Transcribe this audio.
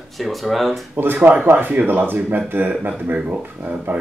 See what's around. Well, there's quite a few of the lads who've made the move up. Barry